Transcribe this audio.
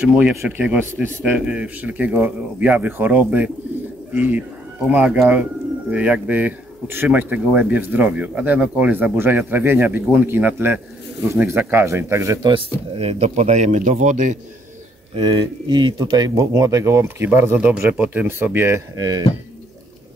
Powstrzymuje wszelkiego objawy choroby i pomaga jakby utrzymać te gołębie w zdrowiu. Adenocoli, zaburzenia trawienia, biegunki na tle różnych zakażeń. Także to jest, podajemy do wody i tutaj młode gołąbki bardzo dobrze po tym sobie.